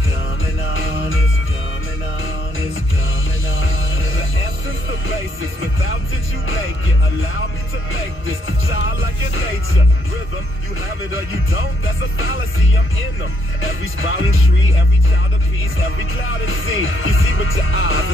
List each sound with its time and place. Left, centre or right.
0.7 s music: left
3.5 s music: left
7.9 s music: left
10.8 s music: left
15.6 s music: left